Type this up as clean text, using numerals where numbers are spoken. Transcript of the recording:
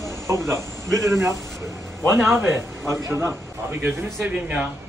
Çok güzel. Bir dilim yap. O ne abi? Abi şuradan. Abi gözünü seveyim ya.